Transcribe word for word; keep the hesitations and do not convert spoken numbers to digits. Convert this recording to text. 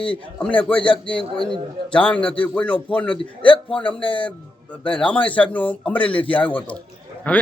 અમને કોઈ જાતની કોઈની જાણ નથી, કોઈનો ફોન નથી. એક ફોન અમને ભાઈ રામાણી સાહેબનો અમરેલીથી આવ્યો હતો. હવે.